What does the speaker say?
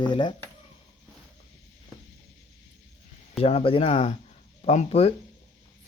இதில் ஆனால் பார்த்தீங்கன்னா பம்பு.